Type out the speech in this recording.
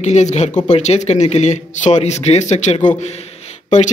के लिए, इस घर को परचेज़ करने के लिए, सॉरी इस ग्रे स्ट्रक्चर को परचेज।